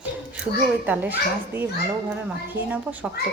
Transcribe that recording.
শুধু ওই তালের শাঁস দিয়ে ভালোভাবে মাখিয়ে নেবো শক্ত।